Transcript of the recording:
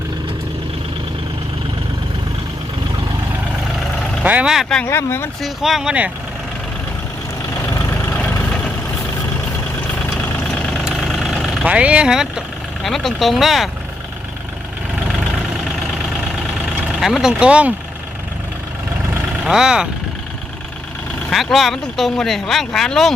ไปมาตั้งลำให้มันซื้อคล้องมาเนี่ย ไปให้มันตรงๆเด้อ ให้มันตรงๆ หักล้อมันตรงๆมาเนี่ย วางผานลง